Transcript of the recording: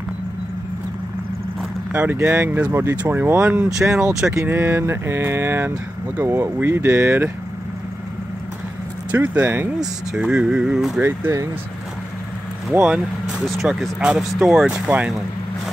Howdy gang, Nismo D21 channel checking in, and look at what we did. Two things, two great things. One, this truck is out of storage finally.